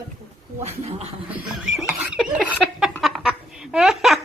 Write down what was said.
คั่วน้ำ